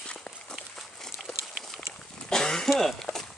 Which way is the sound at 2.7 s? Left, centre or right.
Centre.